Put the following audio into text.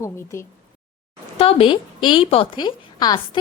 ভূমিতে। তবে এই পথে আস্তে।